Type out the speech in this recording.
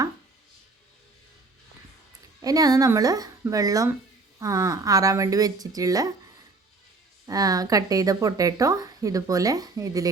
ഇനിയാണ് നമ്മൾ വെള്ളം ആറാൻ വേണ്ടി വെച്ചിട്ടുള്ള കട്ട് ചെയ്ത പൊട്ടാറ്റോ ഇതുപോലെ ഇതിലേക്ക്.